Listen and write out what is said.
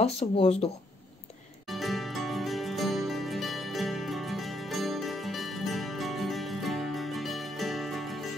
Воздух.